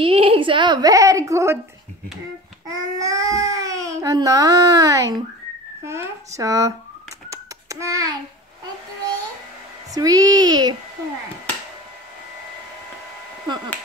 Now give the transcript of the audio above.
6. Oh, very good. A 9. A 9. Huh? So. 9. A 3. 3. 1.